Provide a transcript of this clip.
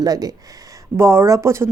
লাগে। বড়রা পছন্দ।